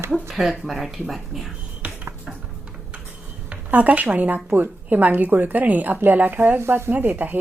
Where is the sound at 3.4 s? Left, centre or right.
Right.